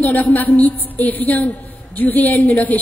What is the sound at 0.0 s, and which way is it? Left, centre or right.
A woman's voice, left.